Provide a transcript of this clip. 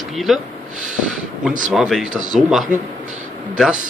Spiele. Und zwar werde ich das so machen, dass